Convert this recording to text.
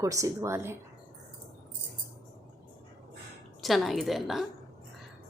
ಕೊಡಿಸಿದ ವಾಲೆ ಚೆನ್ನಾಗಿದೆ ಅಲ್ಲ?